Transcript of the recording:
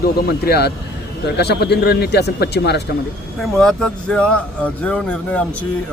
दोघं मंत्री आहात, तर कशा पद्धतीने रणनीती असेल पश्चिम महाराष्ट्रामध्ये? नाही, मुळातच जो निर्णय आमची